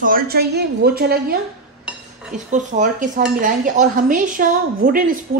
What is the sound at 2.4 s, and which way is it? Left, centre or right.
Speech, right.